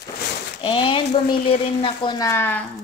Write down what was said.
And bumili rin ako ng